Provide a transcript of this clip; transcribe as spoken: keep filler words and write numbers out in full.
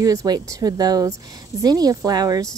Do is wait till those zinnia flowers.